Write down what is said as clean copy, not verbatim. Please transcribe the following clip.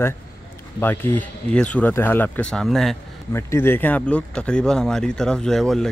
है। बाकी ये सूरत हाल आपके सामने है। मिट्टी देखें आप लोग, तकरीबन हमारी तरफ जो है वो।